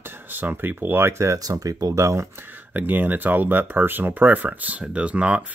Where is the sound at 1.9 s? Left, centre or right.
Right.